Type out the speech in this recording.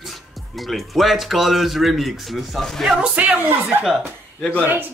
Inglês. Wet Colors Remix. Não faço ideia. Eu não sei a música. E agora? Gente,